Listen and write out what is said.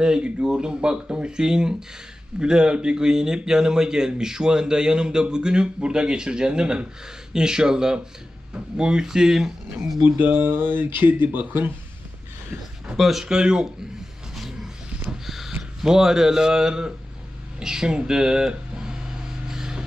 Gidiyordum. Baktım Hüseyin güzel bir giyinip yanıma gelmiş. Şu anda yanımda, bugünü burada geçireceğim değil mi? İnşallah. Bu Hüseyin, bu da kedi bakın. Başka yok. Bu aralar şimdi.